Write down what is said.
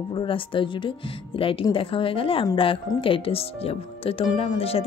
পুরো রাস্তা জুড়ে। লাইটিং দেখা হয়ে গেলে আমরা এখন ক্যারিটাস যাব। তো তোমরা আমাদের সাথে।